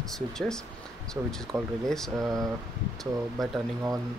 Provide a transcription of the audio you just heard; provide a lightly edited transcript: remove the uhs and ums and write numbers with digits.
switches, so which is called relays. So by turning on